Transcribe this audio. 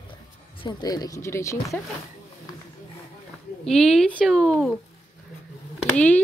Senta ele aqui direitinho, senta. Isso!